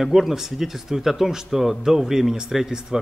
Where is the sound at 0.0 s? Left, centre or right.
Centre.